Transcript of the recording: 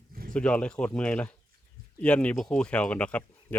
สุดยอดเลยโคตรเมื่อยเลย เอี้ยนนี่บ่คู่แขวกันดอกครับเดี๋ยว